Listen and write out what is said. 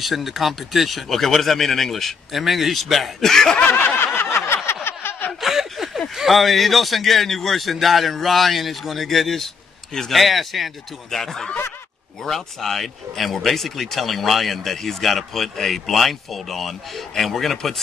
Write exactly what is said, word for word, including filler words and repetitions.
In the competition. Okay, what does that mean in English? I mean, he's bad. I mean, he doesn't get any worse than that, and Ryan is going to get his He's gonna, ass handed to him. That's it. We're outside, and we're basically telling Ryan that he's got to put a blindfold on, and we're going to put